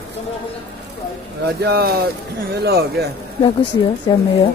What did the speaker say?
Raja, hello, ya. Bagus ya jam ya.